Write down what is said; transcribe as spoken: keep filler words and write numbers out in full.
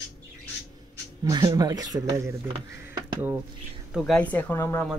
মার কাছে লয়ে যেতে দেব। তো তো গাইস এখন আমরা আমাদের।